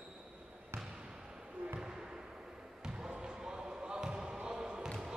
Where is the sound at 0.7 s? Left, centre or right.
Right.